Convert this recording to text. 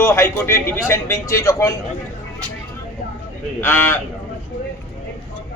হাইকোর্টের ডিভিশন বেঞ্চে যখন